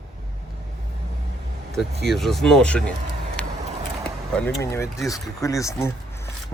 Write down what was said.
Такі вже зношені. Алюмінієві диски колісні.